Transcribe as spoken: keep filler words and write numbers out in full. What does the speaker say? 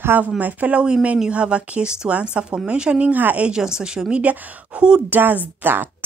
Have my fellow women, you have a case to answer for mentioning her age on social media. Who does that?